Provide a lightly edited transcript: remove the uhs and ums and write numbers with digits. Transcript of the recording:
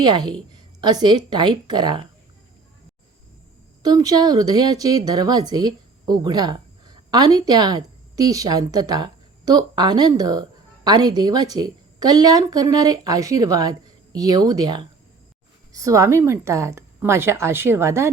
आहे असे टाईप करा. तुमच्या हृदयाचे दरवाजे उघडा आणि त्यात ती शांतता, तो आनंद आणि देवाचे कल्याण करणारे आशीर्वाद येऊ द्या. स्वामी म्हणतात, माझ्या आशीर्वादाने.